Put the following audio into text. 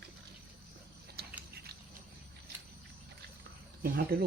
ยังหาแต่ลูก